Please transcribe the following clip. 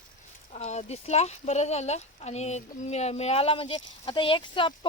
दिसला, बरं झालं आणि मिळाला. म्हणजे आता एक साप.